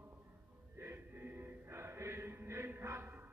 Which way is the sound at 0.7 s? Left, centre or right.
Right.